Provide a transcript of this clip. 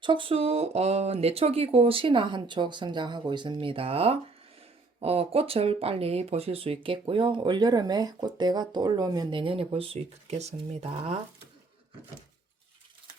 촉수 4촉이고 신화 한 촉 성장하고 있습니다. 꽃을 빨리 보실 수 있겠고요. 올여름에 꽃대가 또 올라오면 내년에 볼 수 있겠습니다.